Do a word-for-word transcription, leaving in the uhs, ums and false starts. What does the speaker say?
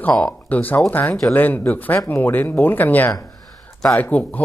Họ từ sáu tháng trở lên được phép mua đến bốn căn nhà. Tại cuộc.